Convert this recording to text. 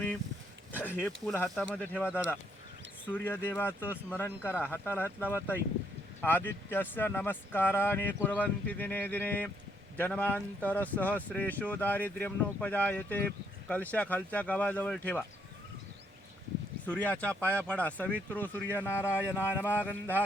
हे फूल हातामध्ये ठेवा दादा. सूर्यदेवाचं स्मरण करा. हाताला हात लावा ताई. आदित्यस्य नमस्काराने कुर्वन्ति दिने दिने जन्मांतर सहस्रेषु दारिद्र्यं नोपजायते. कलशा खालच्या गावाजवळ ठेवा. सूर्याच्या पाया पडा. सवित्रो सूर्यनारायणा नमा गंधा.